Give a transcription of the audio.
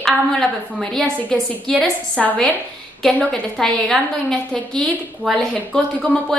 Amo la perfumería, así que si quieres saber qué es lo que te está llegando en este kit, cuál es el costo y cómo puedes